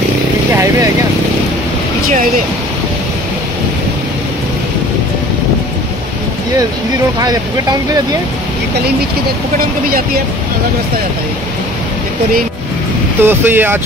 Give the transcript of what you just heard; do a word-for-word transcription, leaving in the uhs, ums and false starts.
पीछे हाईवे है क्या? पीछे हाईवे। ये सीधी रोड कहाँ है? फुकेट टाउन पे जाती है? ये कलीम बीच की, फुकेट टाउन को भी जाती है, अलग रास्ता जाता है एक तो रेन। तो दोस्तों ये आज।